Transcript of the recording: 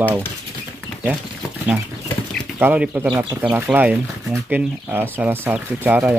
Ya. Nah, kalau di peternak-peternak lain mungkin salah satu cara.